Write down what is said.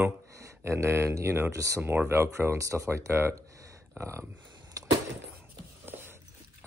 And then, you know, just some more Velcro and stuff like that.